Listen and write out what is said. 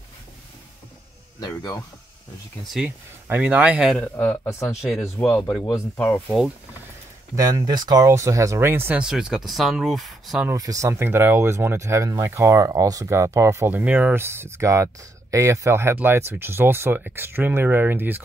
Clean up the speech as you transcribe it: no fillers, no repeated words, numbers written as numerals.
There we go. As you can see. I mean, I had a sunshade as well, but it wasn't power fold. Then this car also has a rain sensor. It's got the sunroof. Sunroof is something that I always wanted to have in my car. Also got power folding mirrors. It's got AFL headlights, which is also extremely rare in these